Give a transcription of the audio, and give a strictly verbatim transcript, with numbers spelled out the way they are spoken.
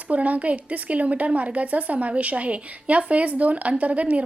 पूर्णांक एकतीस किलोमीटर मार्गाचा समावेश आहे. या फेज दोन अंतर्गत.